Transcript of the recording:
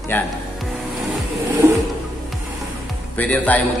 Yan. Pwede tayo mag